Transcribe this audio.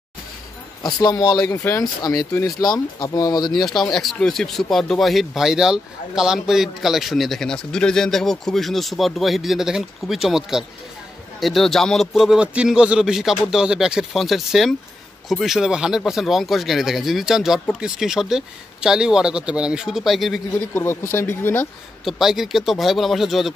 আসসালামু আলাইকুম ফ্রেন্ডস, আমি তুহিন ইসলাম আপনার মাঝে নিয়ে আসলাম exclusive super duper hit viral Kalamkari collection নিয়ে। দেখেন আজকে দুটো ডিজাইন দেখাবো, খুবই সুন্দর super duper hit ডিজাইনটা দেখেন, খুবই চমৎকার। এটা জামা হলো পুরো 3 গজেরও বেশি কাপড় দেওয়া হয়েছে, back side front side same, খুবই সুন্দর এবং 100% রং কস গ্যারান্টি। দেখেন যদি চান ঝটপট স্ক্রিনশট দিয়ে চাইলেই অর্ডার করতে পারেন। আমি শুধু পাইকারি বিক্রি করি, করবো খুচরা আমি বিক্রি করি না। তো পাইকারি ক্রেতা ভাই বোন আমার সাথে যোগাযোগ।